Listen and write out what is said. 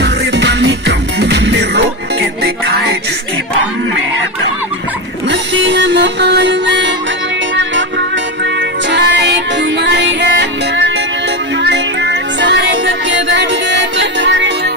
मस्ती है माहौल में, चाय कुमारी है, सारे थक के बैठ गए पर।